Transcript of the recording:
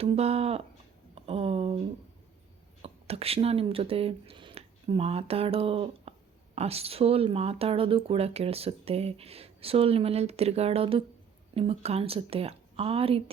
ತುಂಬ ತಕ್ಷಣ ನಿಮ್ಮ ಜೊತೆ ಮಾತಾಡೋ ಆ ಸೋಲ್ ಮಾತಾಡೋದು ಕೂಡ ಕೇಳಿಸುತ್ತೆ. ಸೋಲ್ ನಿಮ್ಮ ಮನೇಲಿ ತಿರುಗಾಡೋದು ನಿಮಗೆ ಕಾಣಿಸುತ್ತೆ. ಆ ರೀತಿ.